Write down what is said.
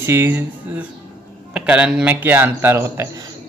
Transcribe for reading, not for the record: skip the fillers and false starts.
Current में क्या अंतर होता है।